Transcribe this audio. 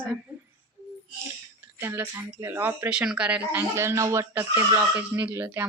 तर त्यांना सांगितलेलं ऑपरेशन करायला सांगितलेलं, 90% ब्लॉकेज निघलं त्या.